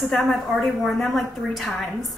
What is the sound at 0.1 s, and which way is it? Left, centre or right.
A woman's voice, centre.